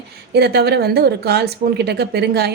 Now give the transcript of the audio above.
இதை தவிர வந்து ஒரு 1/4 ஸ்பூன் கிட்டக்க பெருங்காயம்.